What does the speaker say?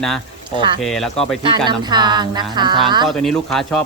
นะโอเค แล้วก็ไปที่การนำทางนะ การนำทางนะคะ นำทางก็ตัวนี้ลูกค้าชอบ